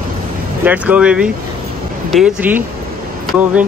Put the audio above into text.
Let's go baby. Day 3 Govind.